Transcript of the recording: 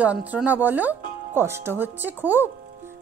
যন্ত্রণা বলো, কষ্ট হচ্ছে খুব?